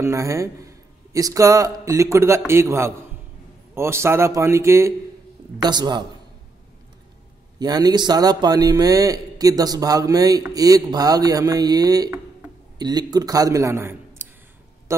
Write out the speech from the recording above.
करना है। इसका लिक्विड का एक भाग और सादा पानी के 10 भाग, यानी कि सादा पानी में के 10 भाग में एक भाग हमें ये लिक्विड खाद मिलाना है। तब।